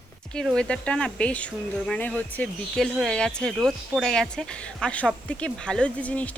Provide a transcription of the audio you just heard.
আজকের ওয়েদারটা না বেশ সুন্দর, মানে হচ্ছে বিকেল হয়ে গেছে, রোদ পড়ে গেছে। আর সব থেকে ভালো যে জিনিসটা